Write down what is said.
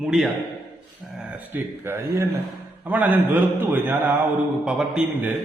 മുടിയാ stick തന്നെ. അപ്പാണ് ഞാൻ വെറുത്തുപോയി. ഞാൻ ആ ഒരു പവർ ടീമിന്റെ.